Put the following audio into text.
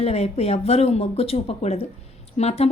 వైపు ఎవ్వరూ మొగ్గు చూపకూడదు. మతం.